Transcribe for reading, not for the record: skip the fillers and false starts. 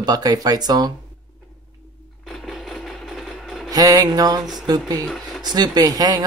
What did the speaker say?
Buckeye fight song. Hang on, Snoopy, Snoopy, hang